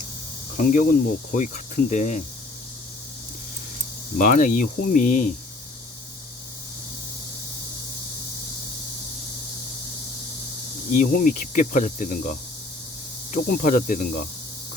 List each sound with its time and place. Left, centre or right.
0.5 s speech: left
4.2 s speech: left
10.9 s speech: left